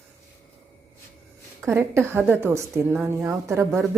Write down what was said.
Correct ಹದ ತೋರಿಸ್ತೀನಿ ನಾನು ಯಾವ ಥರ ಬರಬೇಕು.